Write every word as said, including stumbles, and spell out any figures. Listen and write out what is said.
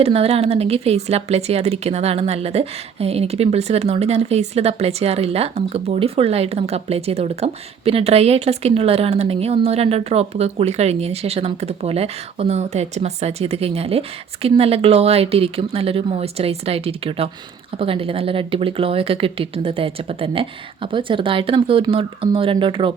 വരുന്നവരാണെന്നുണ്ടെങ്കിൽ ഫേസിൽ അപ്ലൈ ചെയ്യാതിരിക്കുന്നതാണ് നല്ലത്. എനിക്ക് പിമ്പിൾസ് വരുന്നതുകൊണ്ട് ഞാൻ ഫേസിൽ ഇത് അപ്ലൈ ചെയ്യാറില്ല. നമുക്ക് ബോഡി ഫുള്ളായിട്ട് നമുക്ക് അപ്ലൈ ചെയ്ത് കൊടുക്കാം. പിന്നെ ഡ്രൈ ആയിട്ടുള്ള സ്കിന്നുള്ളവരാണെന്നുണ്ടെങ്കിൽ ഒന്നോ രണ്ടോ ഡ്രോപ്പൊക്കെ കുളി കഴിഞ്ഞതിന് ശേഷം നമുക്കിതുപോലെ ഒന്ന് തേച്ച് മസാജ് ചെയ്ത് കഴിഞ്ഞാൽ സ്കിൻ നല്ല ഗ്ലോ ആയിട്ടിരിക്കും, നല്ലൊരു മോയ്സ്ചറൈസ്ഡ് ആയിട്ടിരിക്കും കേട്ടോ. അപ്പോൾ കണ്ടില്ലേ, നല്ലൊരു അടിപൊളി ഗ്ലോ ഒക്കെ കിട്ടിയിട്ടുണ്ട് തേച്ചപ്പോൾ തന്നെ. അപ്പോൾ ചെറുതായിട്ട് നമുക്ക് ഒന്നോ ഒന്നോ രണ്ടോ ഡ്രോപ്പ്.